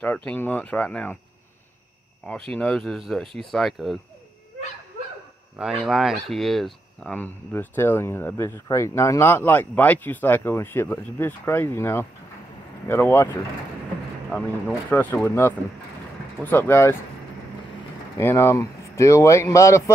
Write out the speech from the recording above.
13 months right now. All she knows is that she's psycho. I ain't lying, she is. I'm just telling you, that bitch is crazy. Now, not like bite you psycho and shit, but the bitch is crazy now. You gotta watch her. I mean, don't trust her with nothing. What's up, guys? And I'm still waiting by the